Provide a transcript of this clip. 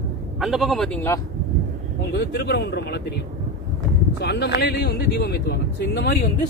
அந்த பக்கம் பார்த்தீங்களா உங்களுக்கு வந்து திருப்பரங்குன்றம் மலை தெரியும். ஸோ அந்த மலையிலையும் வந்து தீபம் ஏற்றுவாங்க. ஸோ இந்த மாதிரி வந்து